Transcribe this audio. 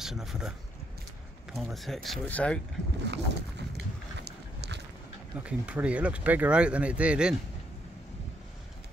That's enough of the politics. So it's out. Looking pretty. It looks bigger out than it did in.